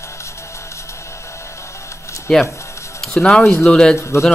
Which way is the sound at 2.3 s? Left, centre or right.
Centre.